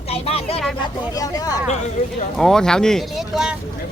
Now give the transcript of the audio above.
ไก่บ้านเด้อเหลือถุงเดียวเด้อ โอ้แถวนี้ อีหลีตัว